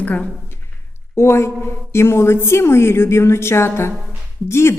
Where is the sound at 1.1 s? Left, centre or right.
Left.